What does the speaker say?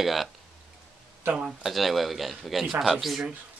Go out. Don't mind. I don't know where we're going. We're going to pubs. Drinks?